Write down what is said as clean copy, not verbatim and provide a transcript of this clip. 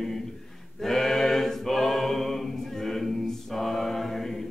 There's bones inside.